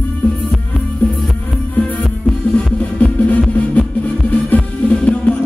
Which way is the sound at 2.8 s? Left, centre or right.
Left.